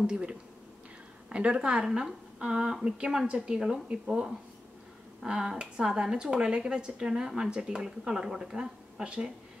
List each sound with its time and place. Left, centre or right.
0.0 s speech: right
5.2 s speech: centre